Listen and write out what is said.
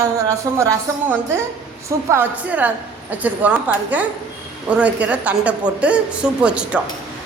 ரசமும் வந்து சூப்பாக வச்சுருக்குறோம். பாருங்கள், முருங்கைக்கீரை தண்டை போட்டு சூப்பு வச்சுட்டோம்.